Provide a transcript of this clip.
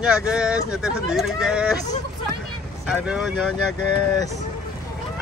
Ya guys, nyetir sendiri guys. Aduh nyonya guys.